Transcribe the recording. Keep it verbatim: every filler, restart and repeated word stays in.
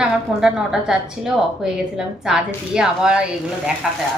আমার ফোনটা নটা চাচ্ছিল, অফ হয়ে গেছিলাম, চার্জে দিয়ে আবার এগুলো দেখাতে।